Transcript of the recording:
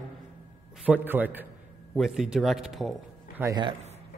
Foot click with the direct pull hi-hat.